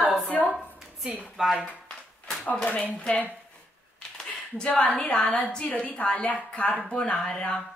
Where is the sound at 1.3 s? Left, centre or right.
Centre.